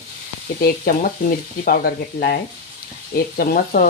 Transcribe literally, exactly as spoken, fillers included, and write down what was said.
इथे एक चम्मच मिरची पावडर घेतला आहे, एक चम्मच.